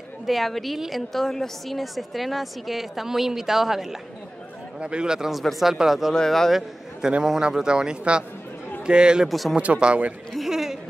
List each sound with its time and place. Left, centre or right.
0.3 s a woman's voice: centre
4.7 s speech: centre
5.4 s a woman's voice: centre
6.1 s speech: centre
7.2 s speech: centre
9.3 s a woman's voice: centre
9.6 s speech: right
10.3 s a sound: centre